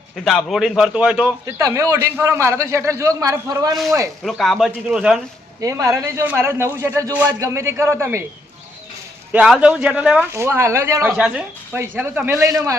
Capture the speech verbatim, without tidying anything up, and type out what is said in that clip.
તે ધાબળો ઓઢીને ફરતો હોય તો? તે તમે ઓઢીને ફરો, મારે તો શેટર જોવો કે મારે ફરવાનું હોય. પેલો કાબા ચિત્રો છે ને. એ મારે નહીં જોવું, મારે નવું શેટર જોવા જ, ગમે તે કરો તમે. તે હાલ જવું શેટર લેવા? ઓ હાલ જ હેડો. પૈસા છે? પૈસા તો તમે લઈ લો મારા.